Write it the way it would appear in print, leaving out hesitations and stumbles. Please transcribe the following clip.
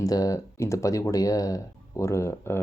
இந்த பதிவுடைய ஒரு.